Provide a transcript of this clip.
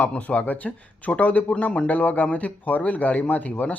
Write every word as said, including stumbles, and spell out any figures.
આપનું સ્વાગત છે. છોટાઉદેપુરના મંડલવા ગામેથી ફોર વ્હીલ ગાડીમાંથી વનસ.